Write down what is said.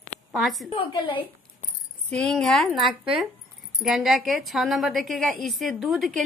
5 सींग है नाक पे गैंडा के। 6 नंबर देखिएगा, इसे दूध के।